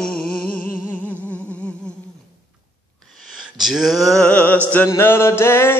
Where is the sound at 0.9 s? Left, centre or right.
Left.